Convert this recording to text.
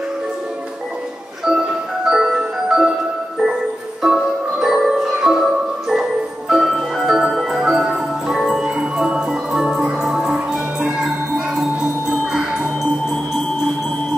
(no speech)